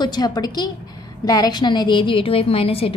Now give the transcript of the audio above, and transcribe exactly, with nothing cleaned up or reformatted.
వచ్చేప్పటికి డైరెక్షన్ అనేది ఏది ఎటువైపు మైనస్ ఎటు.